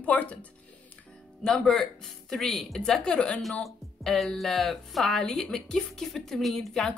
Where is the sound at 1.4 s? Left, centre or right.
Centre.